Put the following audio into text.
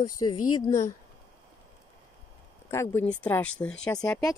Все видно. Как бы не страшно. Сейчас я опять.